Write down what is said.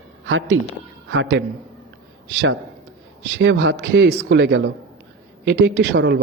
হাঁটি, হাঁটেন। 7। সে ভাত খেয়ে স্কুলে গেল। এটি একটি সরল।